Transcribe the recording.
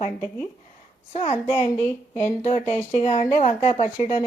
పంటకి. సో అంతే అండి, ఎంతో టేస్టీగా ఉండే వంకాయ పచ్చడి.